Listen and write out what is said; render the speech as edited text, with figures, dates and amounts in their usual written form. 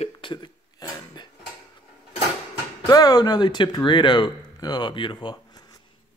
Tip to the end. Oh, now they tipped right out. Oh, beautiful.